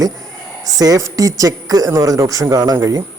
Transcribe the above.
Safety check എന്ന് പറഞ്ഞൊരു option കാണാൻ കഴിയും.